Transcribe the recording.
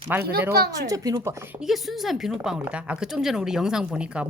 말 그대로 비눗방울. 진짜 비눗방울. 이게 순수한 비눗방울이다. 아까 좀 전에 우리 영상 보니까.